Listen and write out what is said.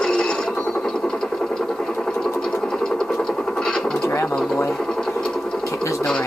Want your ammo, boy. Kick this door.